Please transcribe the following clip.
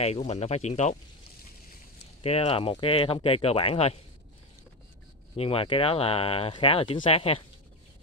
Cây của mình nó phát triển tốt. Cái đó là một cái thống kê cơ bản thôi, nhưng mà cái đó là khá là chính xác ha.